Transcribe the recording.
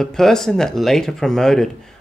The person that later promoted